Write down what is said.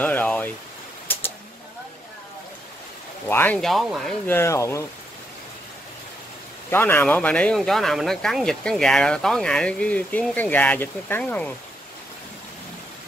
Nữa rồi. Quả con chó mà nó ghê hồn luôn. Chó nào mà bạn ý con chó nào mà nó cắn vịt cắn gà là tối ngày cứ kiếm cắn gà vịt nó cắn không.